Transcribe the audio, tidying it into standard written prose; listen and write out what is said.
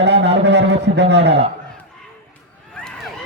నాలుగో వారు సిద్ధంగా ఉండాలా.